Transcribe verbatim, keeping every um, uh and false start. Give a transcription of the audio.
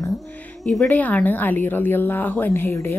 ഇവിടെയാണ് അലി റളിയല്ലാഹു അൻഹയുടെ.